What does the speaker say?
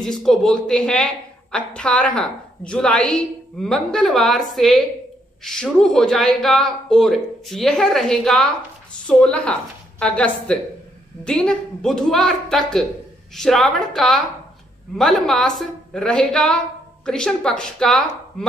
जिसको बोलते हैं 18 जुलाई मंगलवार से शुरू हो जाएगा और यह रहेगा 16 अगस्त दिन बुधवार तक श्रावण का मलमास रहेगा, कृष्ण पक्ष का।